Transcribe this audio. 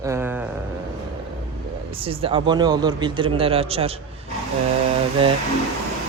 Siz de abone olur, bildirimleri açar ve